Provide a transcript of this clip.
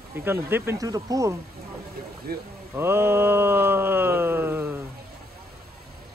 You're gonna dip into the pool. Oh.